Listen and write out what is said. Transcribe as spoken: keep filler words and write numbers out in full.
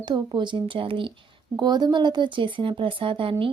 పూజించాలి. గోధుమలతో చేసిన ప్రసాదాన్ని.